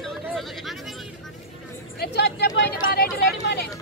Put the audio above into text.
ഒറ്റ point. Ready ready മോനെ.